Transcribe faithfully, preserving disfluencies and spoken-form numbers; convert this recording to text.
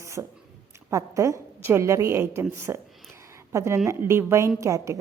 പത്ത് jewellery items, പതിനൊന്ന് divine category.